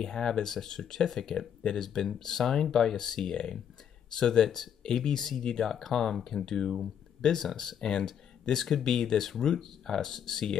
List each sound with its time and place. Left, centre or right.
0.0 s speech: left